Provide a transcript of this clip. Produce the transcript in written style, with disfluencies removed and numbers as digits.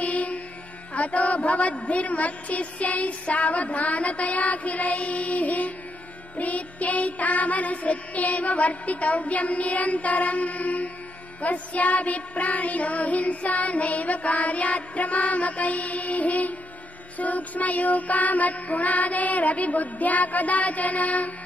अतो भवद्भिर्मच्छिष्यैः सावधानतयाखिलैः प्रीत्यैतामनुसृत्यैव वर्तितव्यम् निरन्तरम्। कस्यापि प्राणिनो हिंसा नैव कार्यात्र मामकैः। सूक्ष्मयूका मत्कुणादेरपि बुद्ध्या कदाचन।